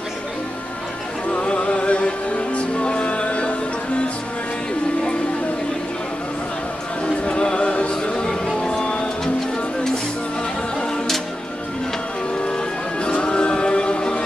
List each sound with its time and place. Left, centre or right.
1.3 s music: left
7.2 s music: left
13.0 s music: left